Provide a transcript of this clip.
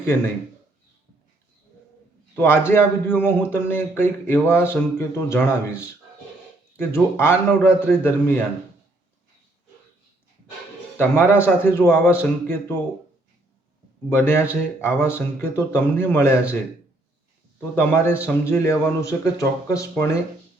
કે નહીં? તો આજે આ વિડીયોમાં હું તમને કંઈક એવા સંકેતો જણાવીશ કે જો આ નવરાત્રિ દરમિયાન તમારા સાથે જો આવા સંકેતો બન્યા છે, આવા સંકેતો તમને મળ્યા છે, તો તમારે સમજી લેવાનું છે કે ચોક્કસપણે.